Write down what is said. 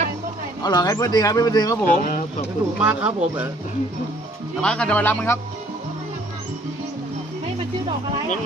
เอาเหรอให้เพื่อนดีครับให้เพื่อนดีครับผมถูกมากครับผม มากันจะไปรับมันครับ ไม่มันชื่อดอกอะไร